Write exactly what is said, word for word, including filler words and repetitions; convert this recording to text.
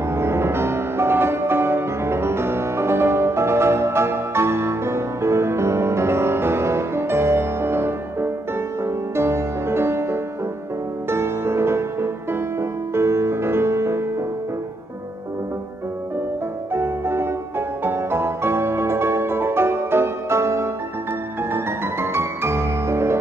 (no speech)